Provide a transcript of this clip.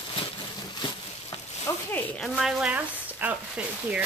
Okay, and my last outfit here.